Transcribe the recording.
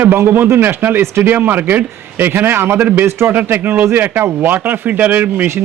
Bangabandhu national stadium market, এখানে আমাদের best water technology একটা ওয়াটার ফিল্টারের মেশিন।